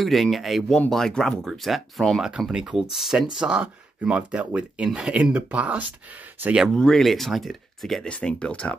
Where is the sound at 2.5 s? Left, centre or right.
Centre.